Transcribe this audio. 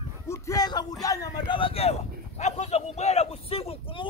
Kutheka kuti anyamata wakewa akhoza kubwera kusiku.